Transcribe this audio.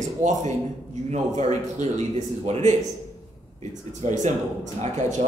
Often you know very clearly this is what it is. It's very simple. It's not ketchup.